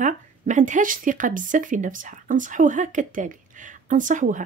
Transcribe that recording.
ما عندهاش ثقة بزاف في نفسها، أنصحوها كالتالي. أنصحوها.